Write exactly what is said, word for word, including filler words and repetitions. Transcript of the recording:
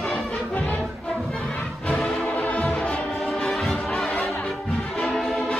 (no speech)